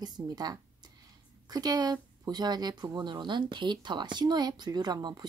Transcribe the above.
하겠습니다. 크게 보셔야 될 부분으로는 데이터와 신호의 분류를 한번.